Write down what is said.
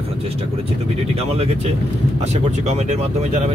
চেষ্টা করেছি। তো ভিডিওটি কেমন লেগেছে আশা করছি কমেন্টের মাধ্যমে জানাবেন।